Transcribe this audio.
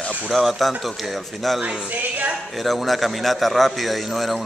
Apuraba tanto que al final era una caminata rápida y no era un